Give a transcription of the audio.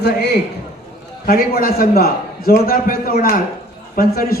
1 खाडीकवाडा संघ जोरदार प्रयत्न होणार. पंचांनी.